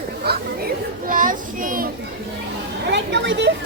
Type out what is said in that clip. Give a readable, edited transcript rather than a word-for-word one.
It's splashing. I like the way they